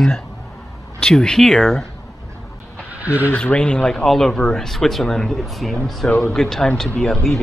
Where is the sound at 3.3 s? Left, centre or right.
Centre.